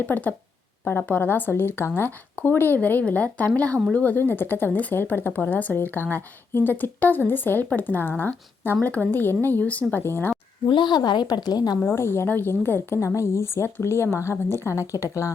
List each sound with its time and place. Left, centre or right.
0.0 s a woman's voice: left
9.9 s a woman's voice: left
10.8 s a woman's voice: left
11.9 s a woman's voice: left